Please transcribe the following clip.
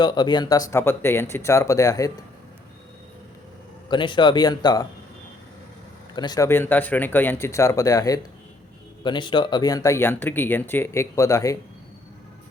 अभियंता स्थापत्य यांची चार पदे आहेत. कनिष्ठ अभियंता श्रेणिक यांची चार पदे आहेत. कनिष्ठ अभियंता यांत्रिकी यांचे एक पद आहे.